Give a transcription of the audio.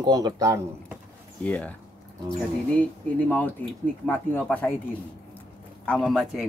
Singkong ketan. Iya. Jadi ini mau dinikmati sama Pak Saidin sama Mbak Jeng.